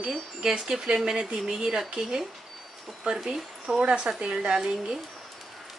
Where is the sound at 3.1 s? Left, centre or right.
Centre.